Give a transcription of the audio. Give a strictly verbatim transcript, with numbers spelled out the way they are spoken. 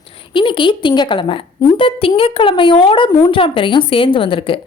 இன்னைக்கு திங்கக்கிழமை. இந்த திங்கக்கிழமையோட மூன்றாம் பிறையும் சேர்ந்து வந்திருக்கு.